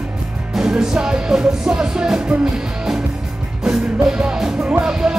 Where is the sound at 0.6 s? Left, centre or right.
Centre.